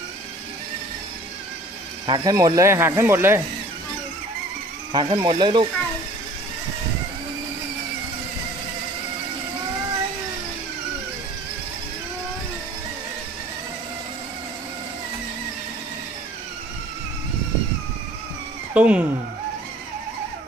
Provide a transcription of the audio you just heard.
หักให้หมดเลยหักให้หมดเลย หักให้หมดเลยลูก ตุ้ง